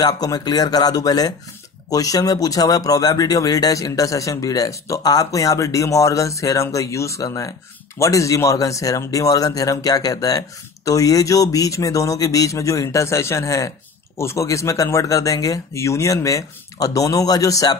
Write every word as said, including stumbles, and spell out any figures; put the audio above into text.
आपको मैं क्लियर करा दूं पहले। क्वेश्चन में पूछा हुआ है probability of A dash intersection B dash, तो आपको यहाँ पे De Morgan theorem का यूज करना है। What is De Morgan theorem? De Morgan theorem क्या कहता है? तो ये जो बीच में, दोनों के बीच में जो इंटरसेक्शन है उसको किस में कन्वर्ट कर देंगे? यूनियन में, और दोनों का जो।